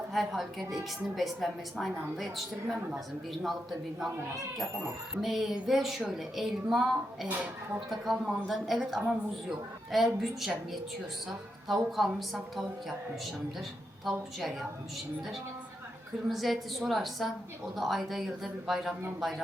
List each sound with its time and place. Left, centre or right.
0.1 s speech: centre
4.5 s speech: centre
14.0 s speech: centre
16.3 s speech: centre